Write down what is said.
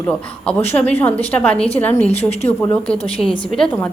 অবশ্যই আমি সন্দেশটা বানিয়েছিলাম নীলষষ্ঠী উপলক্ষে, তো সেই রেসিপিটা তোমাদের।